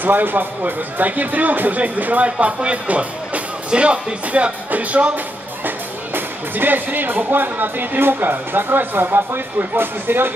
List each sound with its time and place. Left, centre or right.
0.0 s speech: right
2.2 s speech: right
4.6 s music: right
6.1 s speech: right